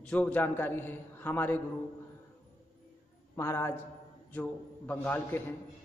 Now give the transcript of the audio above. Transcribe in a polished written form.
जो जानकारी है हमारे गुरु महाराज जो बंगाल के हैं।